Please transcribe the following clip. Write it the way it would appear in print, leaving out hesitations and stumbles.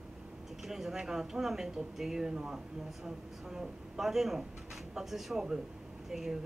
できるんじゃないかな。トーナメントっていうのはもうその場での一発勝負っていう。